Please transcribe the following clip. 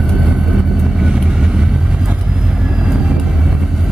(no speech)